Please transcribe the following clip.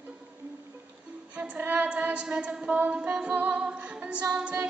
Het raadhuis met een pomp ervoor, een zandweg.